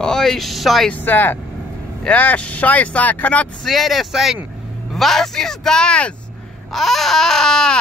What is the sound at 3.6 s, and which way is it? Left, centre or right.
Speech, centre.